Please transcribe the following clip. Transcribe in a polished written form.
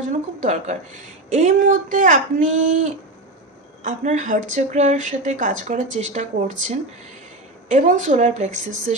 জন্য খুব দরকার। এই মুহূর্তে আপনি আপনার হার্ট চক্রার সাথে কাজ করার চেষ্টা করছেন এবং সোলার প্লেক্সাসের।